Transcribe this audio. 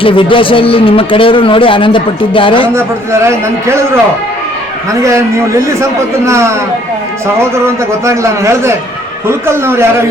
ಇಲ್ಲಿ ವಿದೇಶದಲ್ಲಿ ನಿಮ್ಮ ಕಡೆಯವರು ನೋಡಿ ಆನಂದ ಪಟ್ಟಿದ್ದಾರೆ. ಆನಂದ ಪಡ್ತಿದ್ದಾರೆ. ನನ್ ಕೇಳಿದ್ರು, ನನಗೆ ನೀವು ಲಿಲ್ಲಿ ಸಂಪತ್ತನ್ನ ಸಹೋದರರು ಅಂತ ಗೊತ್ತಾಗಿಲ್ಲ. ನಾನು ಹೇಳಿದೆ, ಹುಲ್ಕಲ್ನವ್ರು ಯಾರೋ.